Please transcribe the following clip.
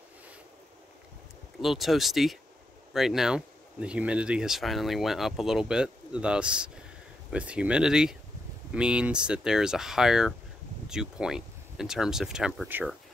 A little toasty right now. The humidity has finally went up a little bit. Thus, with humidity means that there is a higher dew point in terms of temperature.